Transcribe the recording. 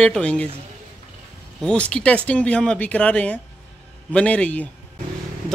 होंगे जी। वो उसकी टेस्टिंग भी हम अभी करा रहे हैं, बने रहिए।